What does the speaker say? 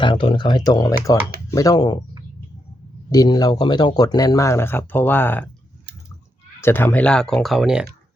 ตั้งต้นเขาให้ตรงเอาไว้ก่อน ไม่ต้อง ดินเราก็ไม่ต้องกดแน่นมากนะครับ เพราะว่า จะทำให้รากของเขาเนี่ย